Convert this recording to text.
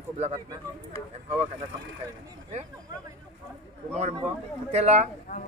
Bilakatna, empower ka·na kamko ka·enga. Ku·mong rimbo, mitela.